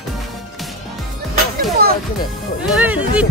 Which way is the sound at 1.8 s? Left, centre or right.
Right.